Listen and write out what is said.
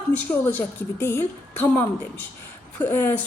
Bakmış ki olacak gibi değil, tamam demiş.